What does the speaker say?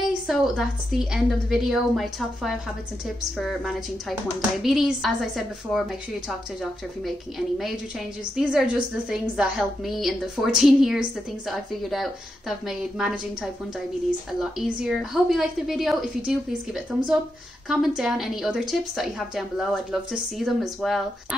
So that's the end of the video, my top 5 habits and tips for managing type 1 diabetes. As I said before, make sure you talk to a doctor if you're making any major changes. These are just the things that helped me in the 14 years, the things that I figured out that have made managing type 1 diabetes a lot easier. I hope you liked the video. If you do, please give it a thumbs up. Comment down any other tips that you have down below. I'd love to see them as well.